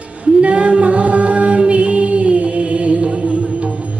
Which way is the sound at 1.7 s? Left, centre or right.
Right.